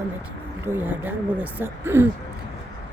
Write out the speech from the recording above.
Olduğu yerler burası.